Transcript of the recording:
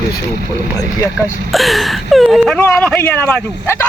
શું બોલું મારી બે કશ. આનું આમ હઈ ગયા બાજુ. એ તો.